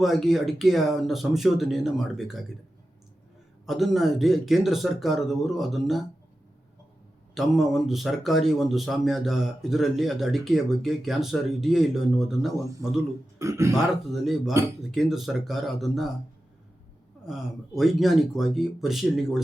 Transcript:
ಅಡಿಕೆಯನ್ನು ಸಂಶೋಧನೆಯನ್ನು ಮಾಡಬೇಕಾಗಿದೆ. ಅದನ್ನು ಕೇಂದ್ರ ಸರ್ಕಾರದವರು ಅದನ್ನು ತಮ್ಮ ಒಂದು ಸರ್ಕಾರಿ ಒಂದು ಸಾಮ್ಯದ ಇದರಲ್ಲಿ ಅದು ಅಡಿಕೆಯ ಬಗ್ಗೆ ಕ್ಯಾನ್ಸರ್ ಇದೆಯೇ ಇಲ್ಲವೋ ಎನ್ನುವುದನ್ನು ಒಂದು ಮೊದಲು ಭಾರತದಲ್ಲಿ ಭಾರತದ ಕೇಂದ್ರ ಸರ್ಕಾರ ಅದನ್ನು ವೈಜ್ಞಾನಿಕವಾಗಿ ಪರಿಶೀಲನೆಗೆ.